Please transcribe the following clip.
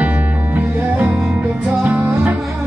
The end of time.